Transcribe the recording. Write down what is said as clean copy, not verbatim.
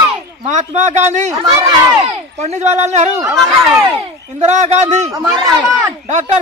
Mahatma Gandhi, Pandit Jawaharlal Nehru, Indira Gandhi, doctor.